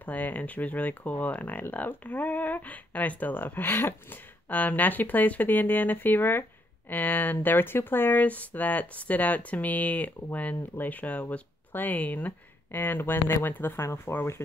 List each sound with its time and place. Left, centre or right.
0.0 s speech: left
13.7 s speech: left